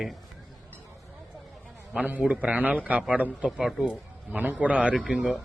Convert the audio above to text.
మనం మూడు ప్రాణాలు కాపాడడంతో పాటు మనం కూడా ఆరోగ్యంగా.